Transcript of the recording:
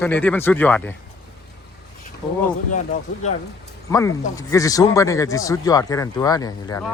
ตัวนี้ที่มันสุดยอดนี่ โอ้ สุดยอดดอกสุดยอด มันก็สิสูงไปนี่ก็สิสุดยอดแค่นั้นตัวเนี่ยนี่แหละ